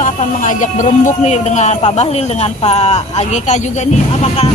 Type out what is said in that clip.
Akan mengajak berembuk nih dengan Pak Bahlil, dengan Pak AGK juga nih, apakah